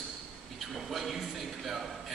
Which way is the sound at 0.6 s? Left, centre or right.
Centre.